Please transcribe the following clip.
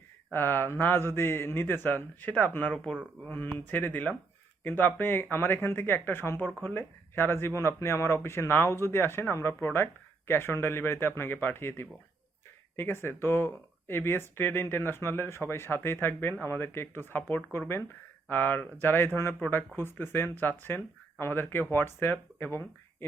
না যদি নিতে চান সেটা আপনার উপর ছেড়ে দিলাম। কিন্তু আপনি আমার এখান থেকে একটা সম্পর্ক হলে সারা জীবন আপনি আমার অফিসে নাও যদি আসেন, আমরা product cash on ডেলিভারিতে আপনাকে পাঠিয়ে দিব, ঠিক আছে? তো এবিএস ট্রেড ইন্টারন্যাশনালের সবাই সাথেই থাকবেন, আমাদেরকে একটু সাপোর্ট করবেন। আর যারা এই ধরনের প্রোডাক্ট খুঁজতেছেন, চাচ্ছেন, আমাদেরকে হোয়াটসঅ্যাপ এবং